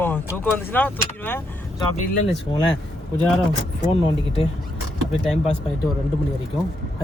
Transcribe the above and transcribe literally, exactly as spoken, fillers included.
தூக்கம் வந்துச்சுன்னா தூங்கிடுவேன். ஸோ அப்படி இல்லைன்னு வச்சுக்கோங்களேன், கொஞ்ச நேரம் ஃபோன் நோண்டிக்கிட்டு அப்படியே டைம் பாஸ் பண்ணிவிட்டு ஒரு ரெண்டு மணி வரைக்கும்.